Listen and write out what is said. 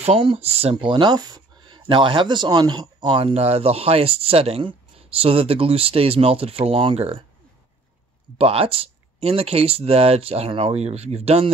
Foam, simple enough. Now I have this on the highest setting so that the glue stays melted for longer. But in the case that, I don't know, you've done